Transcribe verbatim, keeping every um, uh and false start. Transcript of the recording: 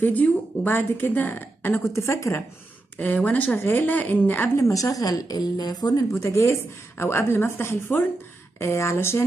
فيديو. وبعد كده أنا كنت فاكره وأنا شغالة ان قبل ما اشغل الفرن البوتاجاز أو قبل ما افتح الفرن علشان.